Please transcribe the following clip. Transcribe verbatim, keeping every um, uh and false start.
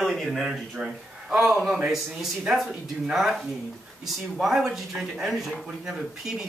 Really need an energy drink. Oh, no, Mason. You see, that's what you do not need. You see, why would you drink an energy drink when you can have a P B